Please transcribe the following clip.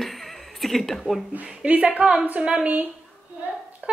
Sie geht nach unten. Elisa, komm zu Mami.